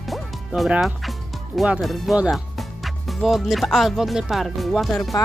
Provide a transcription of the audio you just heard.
Dobra. Water, woda. Wodny park. Water.